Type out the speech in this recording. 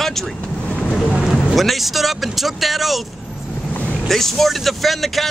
Country. When they stood up and took that oath, they swore to defend the